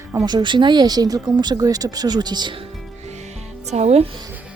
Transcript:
A może już i na jesień, tylko muszę go jeszcze przerzucić cały.